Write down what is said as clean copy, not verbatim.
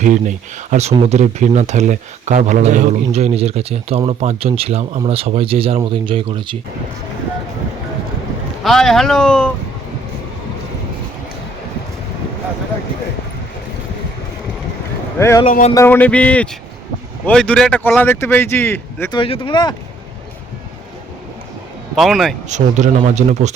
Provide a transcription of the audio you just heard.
ভিড় নেই। আর সমুদ্রে ভিড় না থাকলে কার ভালো লাগে বলুন? এনজয় নিজের কাছে। তো আমরা পাঁচজন ছিলাম, আমরা সবাই যে যার মতো এনজয় করেছি। Hi hello. এই হলো মন্দারমণি বিচ। ওই দূরে একটা কলা দেখতে পেয়েছি, দেখতে পেয়েছো তোমরা? পাও নাই। সমুদ্রে নামার জন্য প্রস্তুত।